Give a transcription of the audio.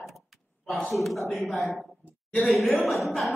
và xương chúng ta tiêu tan. Vậy thì nếu mà chúng ta